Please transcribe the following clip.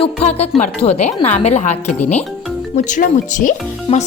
ಉಪ್ಪು ಹಾಕಕ್ಕೆ ಮರ್ತೋದೆ, ನಾನು ಆಮೇಲೆ ಹಾಕಿದ್ದೀನಿ. ಮುಚ್ಚಳ ಮುಚ್ಚಿ.